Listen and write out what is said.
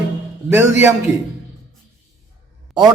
বেলজিয়ামকে।